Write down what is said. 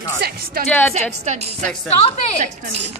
Sex dungeon, sex dungeon, sex Stop it! Sex dungeon.